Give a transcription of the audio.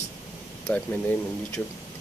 Type my name on YouTube.